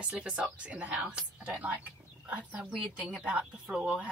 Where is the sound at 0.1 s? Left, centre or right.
Centre.